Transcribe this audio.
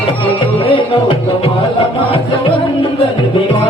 फुले गौतमाला माझं वंदन भीमा.